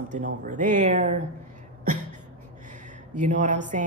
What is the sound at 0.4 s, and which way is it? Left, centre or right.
Speech, right.